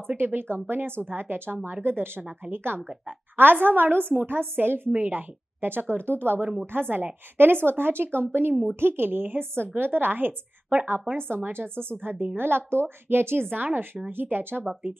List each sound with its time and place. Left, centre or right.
0.2 s a woman's voice: right
14.6 s speech: right